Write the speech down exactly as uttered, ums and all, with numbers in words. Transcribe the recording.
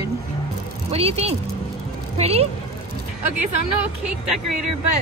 What do you think? Pretty? Okay, so I'm no cake decorator, but